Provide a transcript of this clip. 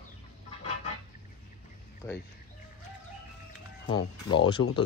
Đây. Đổ xuống từ.